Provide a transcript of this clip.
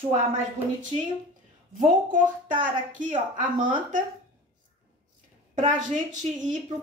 Chuá mais bonitinho. Vou cortar aqui, ó, a manta pra gente ir pro